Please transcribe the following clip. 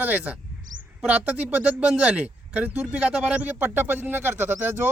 जायचा, पण आता ती पद्धत बंद झाली, कारण तूर पीक आता बऱ्यापैकी पट्टा पद्धतीनं करतात. आता जो.